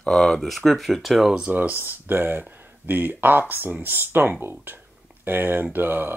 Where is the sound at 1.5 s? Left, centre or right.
Right.